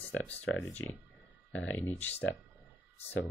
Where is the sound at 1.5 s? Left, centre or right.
Left.